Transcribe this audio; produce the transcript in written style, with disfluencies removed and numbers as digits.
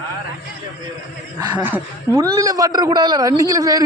முள்ளில் பட்டுறக்கூடாதுல, ரன்னிங்கில் பேர்.